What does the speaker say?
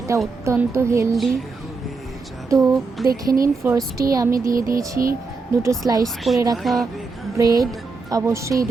এটা অত্যন্ত হেলদি। তো দেখে নিন, ফার্স্টেই আমি দিয়ে দিয়েছি দুটো স্লাইস করে রাখা ব্রেড। অবশ্যই।